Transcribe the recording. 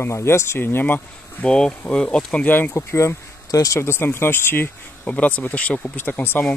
Ona jest, czy jej nie ma, bo odkąd ja ją kupiłem, to jeszcze w dostępności, bo brat sobie też chciał kupić taką samą.